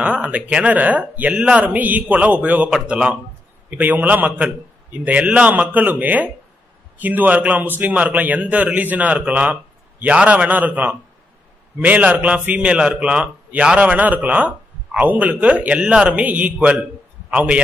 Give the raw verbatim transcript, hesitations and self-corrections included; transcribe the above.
அந்த கிணற எல்லாருமே ஈக்குவலா உபயோகப்படுத்தலாம். இப்ப இவங்கெல்லாம் மக்கள், இந்த எல்லா மக்களுமே ஹிந்துவா இருக்கலாம், முஸ்லீமா இருக்கலாம், எந்த ரிலீஜனா இருக்கலாம், யாரா வேணா இருக்கலாம், மேலா இருக்கலாம், ஃபீமேலா இருக்கலாம், யாரா வேணா இருக்கலாம். அவங்களுக்கு எல்லாருமே ஈக்குவல். அவங்க.